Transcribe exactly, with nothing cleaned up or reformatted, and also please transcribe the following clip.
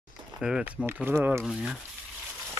Evet, motoru da var bunun ya.